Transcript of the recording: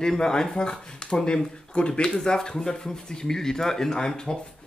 Indem wir einfach von dem Rote-Beete-Saft 150 Milliliter in einem Topf